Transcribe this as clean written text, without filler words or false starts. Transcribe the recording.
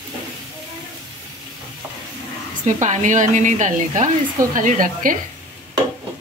इसमें पानी वानी नहीं डालने का, इसको खाली ढक के।